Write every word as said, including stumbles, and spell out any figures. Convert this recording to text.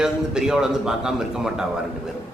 இருந்து பெரியவளை வந்து பார்க்காம இருக்க மாட்டாவா ரெண்டு பேரும்.